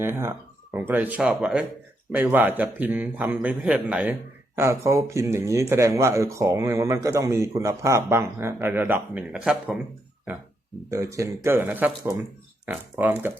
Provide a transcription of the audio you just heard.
นะฮะผมก็เลยชอบว่าเอ๊ะไม่ว่าจะพิมพ์ทำประเภทไหน ถ้าเขาพิมพ์อย่างนี้แสดงว่าของมันก็ต้องมีคุณภาพบ้างนะในระดับหนึ่งนะครับผม อินเตอร์เชนเกอร์นะครับผม พร้อมกับ